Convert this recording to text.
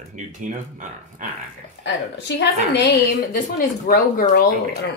Nude Tina? I don't know. I don't know. She has a name. This one is Grow Girl. I don't